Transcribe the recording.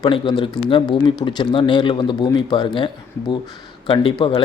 விற்பனைக்கு வந்திருக்குங்க. பூமி பிடிச்சிருந்தா நேரில் வந்து பூமி பாருங்கள். கண்டிப்பாக விலை.